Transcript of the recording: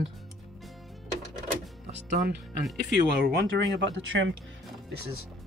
That's done. And if you were wondering about the trim, this is